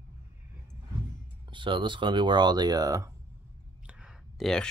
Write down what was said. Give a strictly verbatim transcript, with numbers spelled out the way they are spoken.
So this is gonna be where all the, uh, the extra